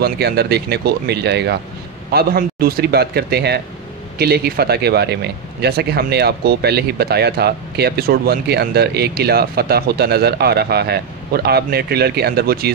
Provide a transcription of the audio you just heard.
1 के अंदर देखने को मिल जाएगा। अब हम दूसरी बात करते हैं किले की फ़तह के बारे में। जैसा कि हमने आपको पहले ही बताया था कि एपिसोड 1 के अंदर एक किला फ़तह होता नज़र आ रहा है और आपने ट्रेलर के अंदर वो चीज़।